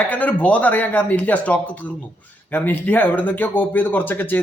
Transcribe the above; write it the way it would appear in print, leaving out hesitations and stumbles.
അയാൾക്കെന്നെ ഒരു ബോധം അറിയാൻ കാരണം ഇല്ല, സ്റ്റോക്ക് തീർന്നു. കാരണം ഇല്ല, എവിടെ നിന്നൊക്കെയോ കോപ്പി ചെയ്ത് കുറച്ചൊക്കെ ചെയ്തു.